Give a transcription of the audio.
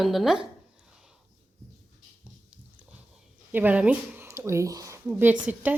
না। এবার আমি ওই বেডশিটটা।